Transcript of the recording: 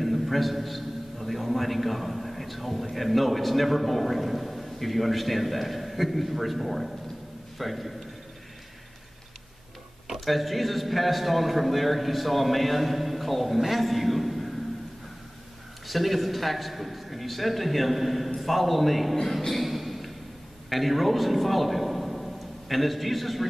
In the presence of the Almighty God. It's holy. And no, it's never boring, if you understand that. It never is boring. Thank you. As Jesus passed on from there, he saw a man called Matthew sitting at the tax booth, and he said to him, "Follow me." And he rose and followed him. And as Jesus